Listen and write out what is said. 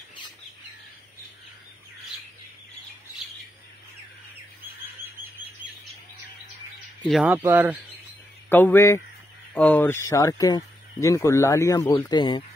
यहाँ पर कौवे और शार्कें, जिनको लालियाँ बोलते हैं,